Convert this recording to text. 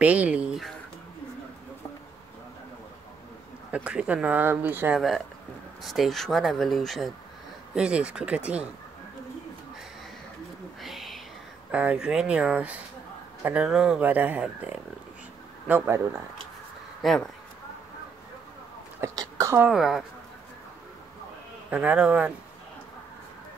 Bayleef. A Crickanon, which have a stage 1 evolution, which is Kricketune. Genius. I don't know whether I have the evolution. Nope, I do not. Never mind. A Chikara. Another one.